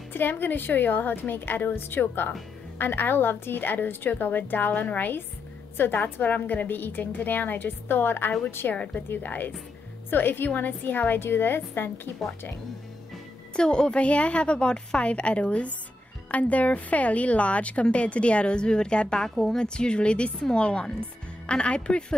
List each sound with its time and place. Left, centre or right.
0.1 s a woman's voice: left
8.7 s a woman's voice: left
9.1 s a woman's voice: left
13.6 s a woman's voice: centre